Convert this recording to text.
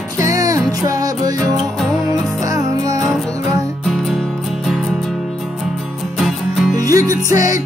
Can try, but you'll only find I was right. You could take